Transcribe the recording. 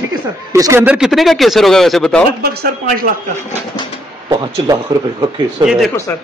ठीक है सर। इसके अंदर कितने का केसर होगा वैसे बताओ? लगभग सर 5 लाख का। 5 लाख रुपए का केसर। ये देखो सर।